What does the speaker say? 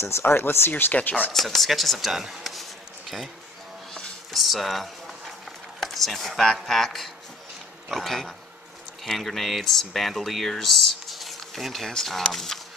All right, let's see your sketches. All right, so the sketches I've done. Okay. This sample backpack. Okay. Hand grenades, some bandoliers. Fantastic.